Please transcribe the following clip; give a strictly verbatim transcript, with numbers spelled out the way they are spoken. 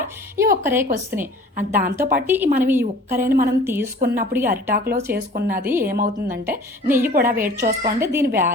ఈ ఒక్కరేకి వస్తున్నాయి. దాంతోపాటు మనం ఈ ఒక్కరేని మనం తీసుకున్నప్పుడు ఈ అరిటాకులో చేసుకున్నది ఏమవుతుందంటే నెయ్యి కూడా వేడి చూసుకోండి. దీని.